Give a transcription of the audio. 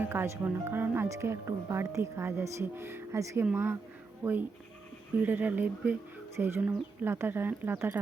কাচবো না, কারণ আজকে একটু বাড়তি কাজ আছে। আজকে মা ওই পিঁড়েটা লেপবে, সেই জন্য লাতাটা।